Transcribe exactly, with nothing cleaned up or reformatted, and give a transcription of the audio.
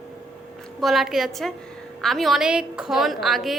গলা আটকে যাচ্ছে। আমি অনেকক্ষণ আগে।